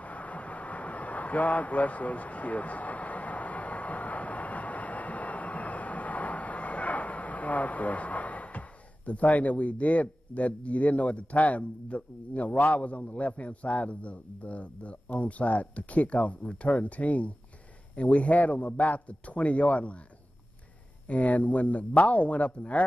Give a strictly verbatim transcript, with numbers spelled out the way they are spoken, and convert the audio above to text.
God bless those kids. God bless them. The thing that we did that you didn't know at the time, the, you know, Rod was on the left-hand side of the, the, the onside, the kickoff return team, and we had him about the twenty-yard line. And when the ball went up in the air,